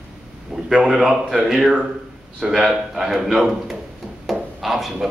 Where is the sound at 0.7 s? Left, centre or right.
Centre.